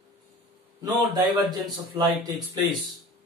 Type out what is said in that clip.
No divergence of light takes place.